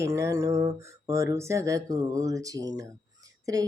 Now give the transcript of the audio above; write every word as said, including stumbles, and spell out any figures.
నను వరుసగా కూల్చిన. శ్రీ.